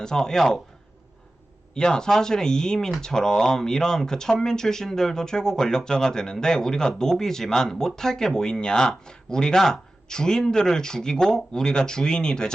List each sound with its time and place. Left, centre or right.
0.0 s speech: centre
1.7 s speech: centre